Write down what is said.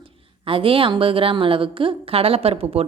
அதே 50 கிராம் அளவுக்கு கடலைப்பருப்பு போட்டு.